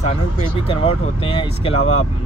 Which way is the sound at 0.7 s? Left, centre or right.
Centre.